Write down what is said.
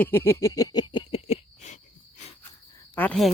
ปาดแฮง